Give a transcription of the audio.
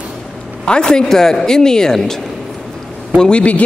I think that in the end, when we begin